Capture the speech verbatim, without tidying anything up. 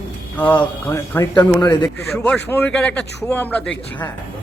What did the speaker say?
আহ, খা- খানিকটা আমি ওনার এ দেখতে পাচ্ছি। সুভাষ ভৌমিকের একটা ছোঁয়া আমরা দেখছি। হ্যাঁ।